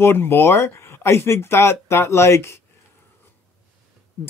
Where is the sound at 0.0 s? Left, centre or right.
Left.